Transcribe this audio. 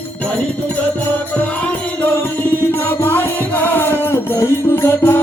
दही दूध ताक आणि लोणी ग बाई ग, दही दूध.